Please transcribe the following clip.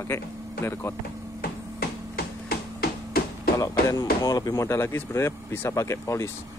Pakai clear coat. Kalau kalian mau lebih modal lagi sebenarnya bisa pakai polish.